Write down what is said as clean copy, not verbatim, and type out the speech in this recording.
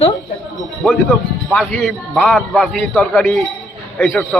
বলছি তো বাসি ভাত, বাসি তরকারি, এইসব সব।